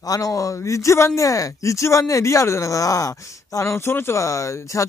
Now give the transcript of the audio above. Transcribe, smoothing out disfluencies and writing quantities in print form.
一番ね、リアルなのが、その人が社